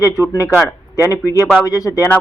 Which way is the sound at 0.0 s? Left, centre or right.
Left.